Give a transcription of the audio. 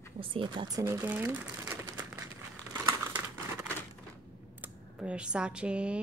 We'll see if that's any game. Versace.